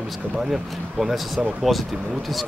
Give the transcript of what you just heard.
Banja ponese samo pozitivne utiske.